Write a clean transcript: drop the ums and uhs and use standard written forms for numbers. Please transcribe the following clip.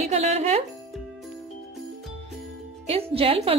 Colour है। इस jail colour.